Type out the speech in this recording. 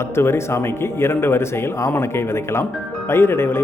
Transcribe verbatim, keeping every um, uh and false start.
பத்து வரி சாமைக்கு இரண்டு வரிசையில் ஆமணக்கை விதைக்கலாம். பயிர் இடைவெளி.